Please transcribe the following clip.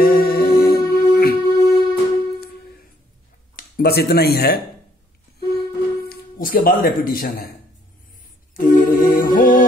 बस इतना ही है। उसके बाद रेपिटेशन है। तेरे हो।